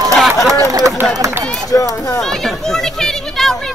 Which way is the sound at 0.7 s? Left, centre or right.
Right.